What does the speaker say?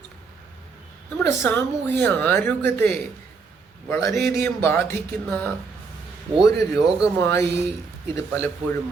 നമ്മുടെ സാമൂഹിക ആരോഗ്യത്തെ വളരെയധികം ബാധിക്കുന്ന ഒരു രോഗമായി ഇത് പലപ്പോഴും.